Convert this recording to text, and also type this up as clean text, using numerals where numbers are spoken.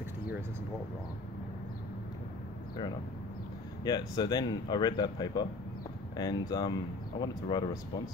60 years isn't all wrong. Fair enough. Yeah, so then I read that paper, and I wanted to write a response.